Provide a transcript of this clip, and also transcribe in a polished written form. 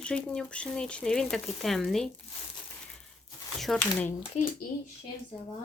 Житньо-пшеничний. Він такий темний, чорненький. І ще взяла.